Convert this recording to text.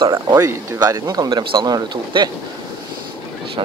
Står det. Oi, du verden kan bremse når du tok de.